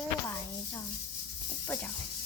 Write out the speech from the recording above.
거 아니죠? 예쁘죠?